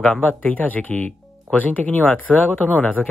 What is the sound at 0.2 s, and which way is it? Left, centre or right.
Speech, left.